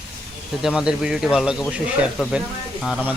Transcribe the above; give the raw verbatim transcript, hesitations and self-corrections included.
যদি আমাদের ভিডিওটি ভালো লাগে অবশ্যই শেয়ার করবেন আর আমাদের।